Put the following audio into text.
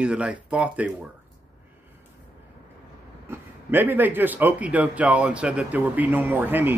That I thought they were. Maybe they just okey-doked y'all and said that there would be no more Hemi